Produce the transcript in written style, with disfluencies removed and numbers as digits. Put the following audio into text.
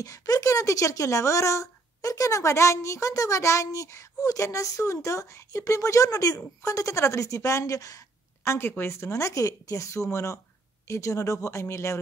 Perché non ti cerchi un lavoro? Perché non guadagni? Quanto guadagni? Ti hanno assunto? Il primo giorno di quanto ti hanno dato di stipendio? Anche questo, non è che ti assumono e il giorno dopo hai 1000 euro.